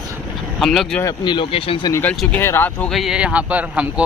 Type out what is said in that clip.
हम लोग जो है अपनी लोकेशन से निकल चुके हैं, रात हो गई है यहाँ पर हमको।